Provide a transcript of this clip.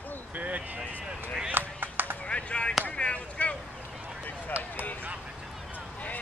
Pitch. All right, Johnny, two now. Let's go. Big tight, Johnny.